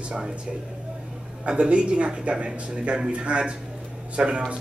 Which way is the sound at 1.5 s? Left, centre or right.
Right.